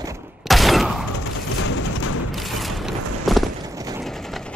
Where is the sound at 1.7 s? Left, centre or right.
Left.